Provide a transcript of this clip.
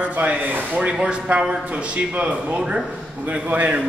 By a 40 horsepower Toshiba motor. We're going to go ahead and